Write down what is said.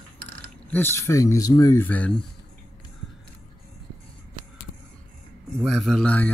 This thing is moving whatever layer.